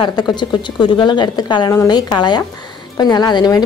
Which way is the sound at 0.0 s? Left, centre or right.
Centre.